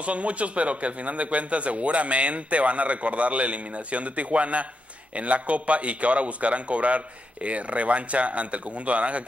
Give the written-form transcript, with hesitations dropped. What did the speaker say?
Son muchos, pero que al final de cuentas seguramente van a recordar la eliminación de Tijuana en la Copa y que ahora buscarán cobrar revancha ante el conjunto naranja.